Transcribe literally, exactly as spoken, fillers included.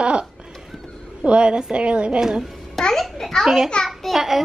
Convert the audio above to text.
Whoa, that's a really big one. I want that big Uh-oh.